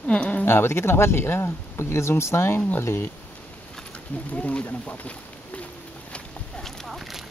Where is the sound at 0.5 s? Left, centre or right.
Left.